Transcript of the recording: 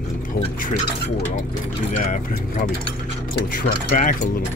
And pull the trailer forward. I don't do that. I can probably pull the truck back a little.